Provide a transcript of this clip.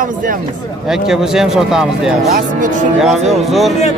Deyapmiz. Yakka bo'lsa ham sotamiz deyapsiz. Rasmga tushirib. Gap yo'q, zo'r.